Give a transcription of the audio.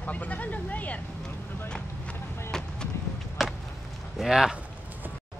Tapi kita kan udah bayar. Yeah.